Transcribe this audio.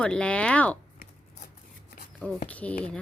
ดแล้ว โอเคนะ